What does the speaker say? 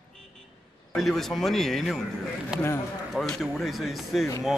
अहिलेसम्म नि यहीँ नै हुन्थ्यो। तपाईँको त्यो उठाइसकेपछि चाहिँ म।